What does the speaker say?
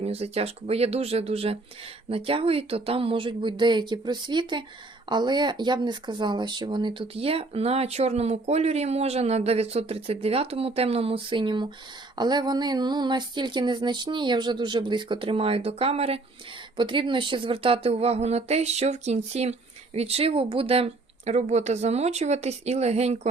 Затяжку, бо є дуже-дуже натягують, то там можуть бути деякі просвіти, але я б не сказала, що вони тут є. На чорному кольорі, може, на 939-му темному синьому, але вони, ну, настільки незначні, я вже дуже близько тримаю до камери. Потрібно ще звертати увагу на те, що в кінці відшиву буде робота замочуватись і легенько.